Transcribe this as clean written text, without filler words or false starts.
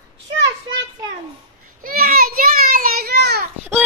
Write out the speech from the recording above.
Що там?